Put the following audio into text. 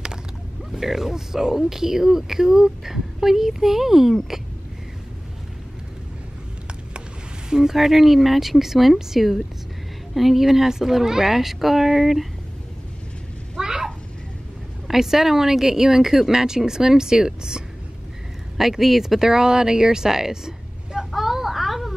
They're so cute, Coop. What do you think? And Carter need matching swimsuits. And it even has a little rash guard. What? I said I want to get you and Coop matching swimsuits. Like these, but they're all out of your size. They're all out of